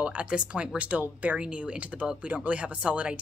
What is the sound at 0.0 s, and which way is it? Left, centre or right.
Speech, centre.